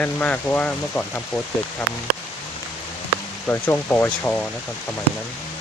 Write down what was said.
นั่นมากเพราะว่าเมื่อก่อนทำโปรเจกต์ทำ ตอนช่วงปวชนะตอนสมัยนั้น